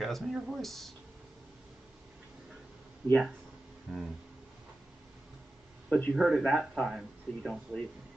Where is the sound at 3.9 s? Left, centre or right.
Centre.